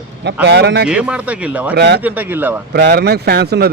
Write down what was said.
నా ప్రేరణ గేమ్ ఆడతాకి వెళ్ళావా, తిండి తింటాకి వెళ్ళావా? ప్రేరణకు ఫ్యాన్స్ ఉన్నారు.